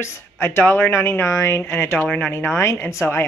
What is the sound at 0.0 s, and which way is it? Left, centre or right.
Speech, left.